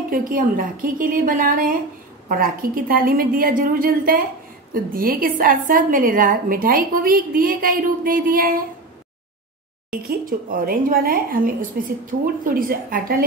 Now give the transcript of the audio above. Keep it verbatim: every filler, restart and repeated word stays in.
क्योंकि हम राखी के लिए बना रहे हैं और राखी की थाली में दिया जरूर जलता है, तो दिए के साथ साथ मैंने मिठाई को भी एक दिए का ही रूप दे दिया है। देखिए जो ऑरेंज वाला है हमें उसमें से थोड़ी थोड़ी सी आटा ले।